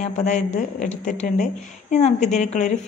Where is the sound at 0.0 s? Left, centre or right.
Left.